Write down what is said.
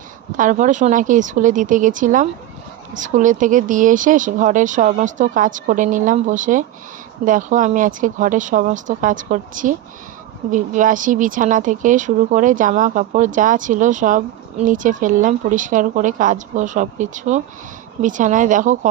তারপরে সোনাকে স্কুলে দিতে গেছিলাম, স্কুলে থেকে দিয়ে এসে ঘরের সমস্ত কাজ করে নিলাম বসে। দেখো আমি আজকে ঘরের সমস্ত কাজ করছি, বাসি বিছানা থেকে শুরু করে জামা কাপড় যা ছিল সব নিচে ফেললাম, পরিষ্কার করে কাচবো সব কিছু। বিছানায় দেখো।